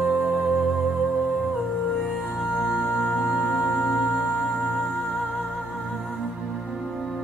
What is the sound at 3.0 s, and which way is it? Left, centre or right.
Music, centre.